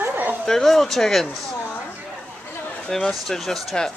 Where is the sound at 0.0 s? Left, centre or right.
Right.